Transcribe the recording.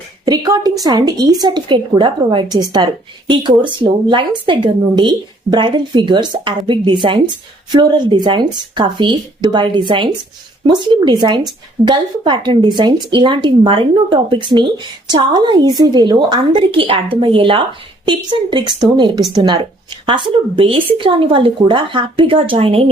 Recordings and ఈ certificate కూడా provide చేస్తారు. ఈ కోర్సులో లైన్స్ దగ్గర నుండి bridal figures, Arabic designs, floral designs, కఫీఫ్, Dubai designs, Muslim designs, Gulf pattern designs ఇలాంటి మరెన్నో టాపిక్స్ ని చాలా ఈజీ వేలో అందరికీ అర్థమయ్యేలా tips and tricks తో నేర్పిస్తున్నారు. అసలు బేసిక్ రాని వాళ్ళు కూడా హ్యాపీగా జాయిన్ అయి.